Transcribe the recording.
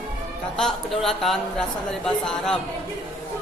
Kata kedaulatan berasal dari bahasa Arab.